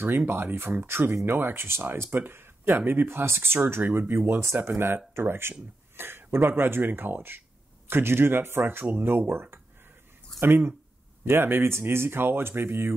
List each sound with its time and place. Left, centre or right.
0.0 s speech: right